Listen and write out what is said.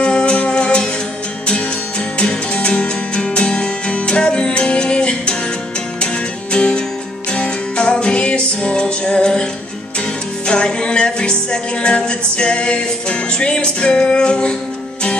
Love me, I'll be a soldier, fighting every second of the day for your dreams, girl.